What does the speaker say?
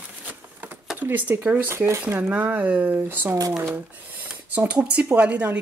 Tous les stickers que finalement sont trop petits pour aller dans les